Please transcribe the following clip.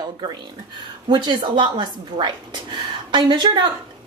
Green, which is a lot less bright. I measured out